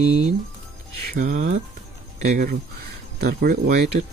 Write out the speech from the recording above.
3 7 11, তারপরে ওয়াইটা।